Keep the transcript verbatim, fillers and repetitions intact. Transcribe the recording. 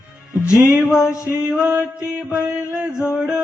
जीवा शिवाची बैल जोड.